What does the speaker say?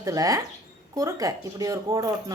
இதில் குறுக்க இப்படி ஒரு கோடு ஓட்டணும்.